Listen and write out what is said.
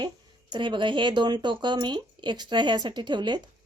तर हे बघा, हे दोन टोकं मी एक्स्ट्रा ह्यासाठी ठेवलेत.